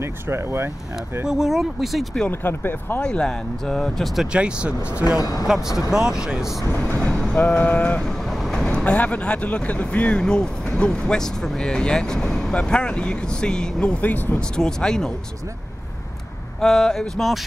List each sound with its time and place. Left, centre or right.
0.0 s speech: right
1.2 s speech: centre
2.4 s vehicle: left
3.0 s speech: centre
4.3 s speech: centre
5.2 s speech: left
5.5 s speech: centre
7.0 s speech: centre
7.3 s vehicle: left
8.0 s vehicle: centre
8.7 s speech: centre
16.5 s speech: centre